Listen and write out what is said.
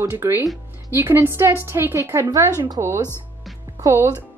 Degree, you can instead take a conversion course called